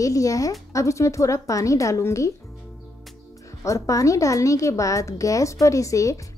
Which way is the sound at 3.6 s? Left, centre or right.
Left.